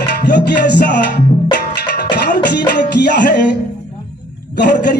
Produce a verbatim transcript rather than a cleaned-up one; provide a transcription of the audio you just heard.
क्योंकि ऐसा काम चीन ने किया है। गौर करिए।